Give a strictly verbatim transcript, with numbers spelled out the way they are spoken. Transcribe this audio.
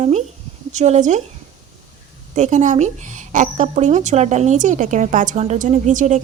আমি চলে যাই। তো এখানে আমি এক কাপ পরিমাণ ছোলার ডাল নিয়েছি, এটাকে আমি পাঁচ ঘন্টার জন্য ভিজিয়ে রেখে।